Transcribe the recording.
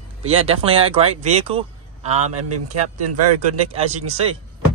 But yeah, definitely a great vehicle, and been kept in very good nick, as you can see.